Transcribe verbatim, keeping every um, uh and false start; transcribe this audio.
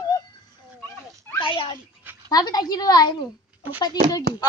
Tapi tak kira lah ini. Empat tiga lagi.